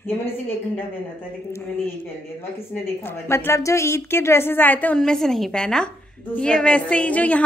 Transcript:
ये मैंने सिर्फ 1 घंटा पहना था, लेकिन फिर मैंने यही पहन लिया था, किसने देखा हुआ नहीं है। मतलब जो ईद के ड्रेसेस आए थे उनमें से नहीं पहना, ये वैसे ही जो यहाँ।